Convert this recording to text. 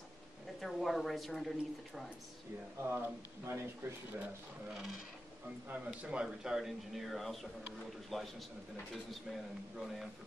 That their water rights are underneath the tribes. Yeah, my name's Chris Chavasse. I'm a semi-retired engineer. I also have a realtor's license and have been a businessman in Ronan for